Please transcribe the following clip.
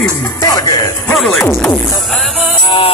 Target Family.